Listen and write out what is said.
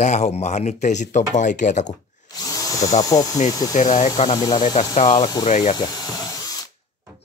Tää hommahan nyt ei sitten ole vaikeeta, kun otetaan popniittiterä ekana, millä vetästään alkureijät ja